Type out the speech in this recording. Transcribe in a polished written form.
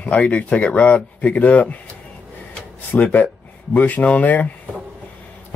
All you do is take that rod, pick it up, slip that bushing on there.